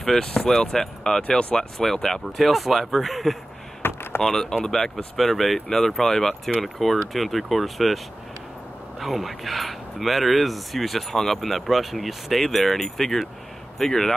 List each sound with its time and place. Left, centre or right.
0.0 s speech: centre
2.2 s speech: centre
3.8 s a sound: left
4.2 s speech: centre
9.0 s speech: centre